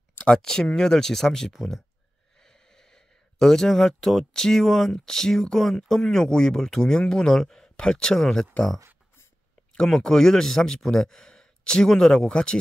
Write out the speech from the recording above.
아침 8시 30분에 의정활동 지원 직원 음료 구입을 2명분을 8,000원을 했다. 그러면 그 8시 30분에 직원들하고 같이.